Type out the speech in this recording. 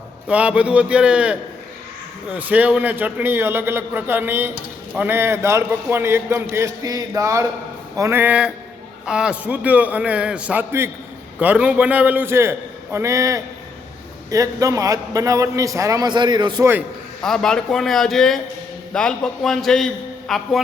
તો આ બધું અત્યારે સેવ ને ચટણી અલગ અલગ પ્રકારની અને દાળ પકવાન એકદમ ટેસ્ટી દાળ અને આ શુદ્ધ અને સાત્વિક ઘરનું બનાવેલું છે અને એકદમ હાથ બનાવટની સારામાં સારી રસોઈ આ બાળકોને આજે દાલ પકવાન છે એ આપવાના.